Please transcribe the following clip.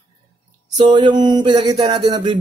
So yung pinakita natin na